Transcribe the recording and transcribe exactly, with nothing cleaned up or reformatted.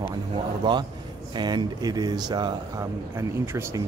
Anhu arda, and it is uh, um, an interesting